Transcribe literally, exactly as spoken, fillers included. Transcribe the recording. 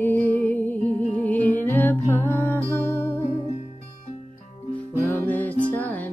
Apart from the time.